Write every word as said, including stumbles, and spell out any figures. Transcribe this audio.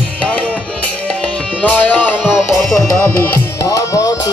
নয়ন পথগামী ভবতু।